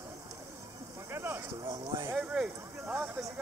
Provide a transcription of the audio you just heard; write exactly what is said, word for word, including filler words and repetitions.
It's the wrong way. Avery, Austin, you.